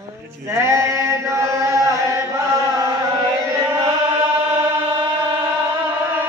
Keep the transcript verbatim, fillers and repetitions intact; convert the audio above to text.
Zainul.